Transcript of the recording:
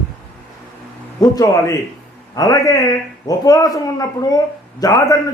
కూర్చోవాలి. అలాగే ఉపవాసం ఉన్నప్పుడు జాగరణ.